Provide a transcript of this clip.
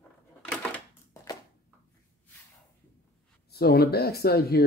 So on the back side here,